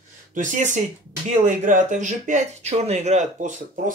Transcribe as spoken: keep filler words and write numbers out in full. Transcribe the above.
То есть, если белые играют эф жэ пять, черные играют просто